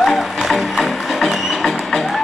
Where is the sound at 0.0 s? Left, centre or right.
Centre.